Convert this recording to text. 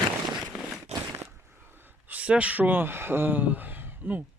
Все, що ну,